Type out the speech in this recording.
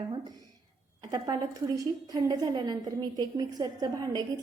आहोत. आता पालक थोडीशी थंड झाल्यानंतर मी इथे एक मिक्सरचं भांडं घेतलं.